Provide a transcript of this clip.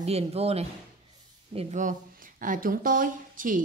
Điền vô này, điền vô. Chúng tôi chỉ.